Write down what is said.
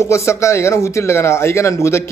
Ko saxa i ga na hutir lagana, ay ga na nduguta.